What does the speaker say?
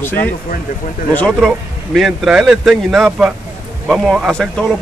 Sí, nosotros, mientras él esté en INAPA, vamos a hacer todo lo